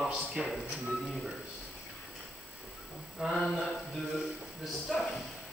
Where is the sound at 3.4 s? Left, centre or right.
Left.